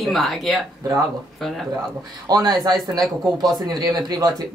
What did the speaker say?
I magija. Bravo, Pa da. Bravo. Ona je zaista neko ko u posljednje vrijeme privlači,